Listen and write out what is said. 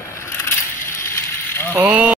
ཨོ།